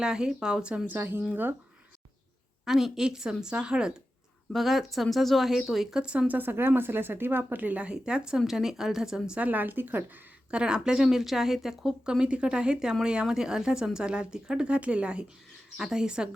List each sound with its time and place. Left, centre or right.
0.0 s speech: centre
0.9 s speech: right
2.6 s speech: centre
4.5 s speech: centre; by 7.9 s right
7.9 s speech: centre
9.4 s speech: right
10.5 s speech: centre
12.1 s speech: centre
15.8 s speech: centre